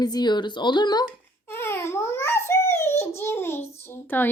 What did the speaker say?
Yiyoruz. Olur mu? He, bundan söyleyeceğim için. Tamam.